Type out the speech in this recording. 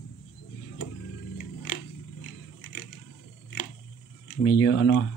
Medyo ano.